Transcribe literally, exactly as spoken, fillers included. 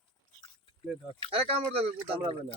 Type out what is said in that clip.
আরে কামড় দেবে। কামড়াবে না।